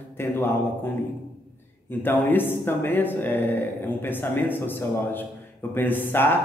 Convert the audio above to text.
tendo aula comigo. Então, isso também é um pensamento sociológico. Eu pensar